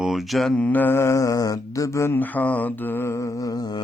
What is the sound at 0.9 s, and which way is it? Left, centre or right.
Mantra, left.